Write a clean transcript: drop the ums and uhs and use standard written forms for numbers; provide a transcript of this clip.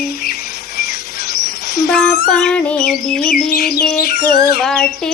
बापाने दिली लेक वाटे.